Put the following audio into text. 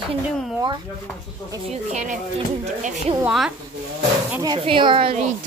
Can do more if you can, if you want, and if you already.